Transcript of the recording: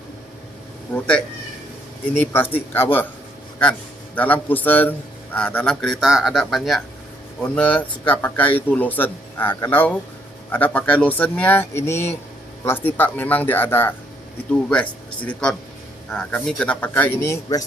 Protect ini plastik cover kan. Dalam cushion, dalam kereta ada banyak owner suka pakai itu lotion. Kalau ada pakai lotionnya, ini plastik part memang dia ada itu wax silikon. Kami kena pakai ini wax.